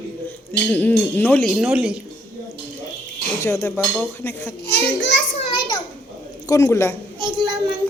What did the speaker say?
নলি নলি। ওই যে ওদের বাবা ওখানে খাচ্ছে। কোনগুলা? এগুলো।